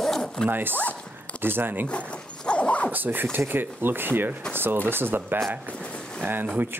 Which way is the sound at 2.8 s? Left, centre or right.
Right.